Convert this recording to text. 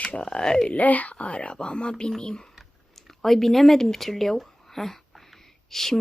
Şöyle arabama bineyim. Ay, binemedim bir türlü ya. Heh. Şimdi.